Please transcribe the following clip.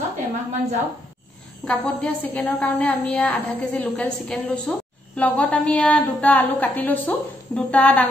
এমাহমান যাওক। গাপত দিয়া চিকেনৰ কাৰণে আমি আধা KG local chicken লৈছোঁ। লগত আমি দুটা আলু কাটি লৈছোঁ, দুটা ডাঙৰ।